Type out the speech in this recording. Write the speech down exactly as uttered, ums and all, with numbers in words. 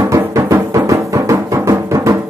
(no speech)